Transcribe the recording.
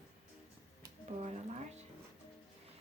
Bu aralar.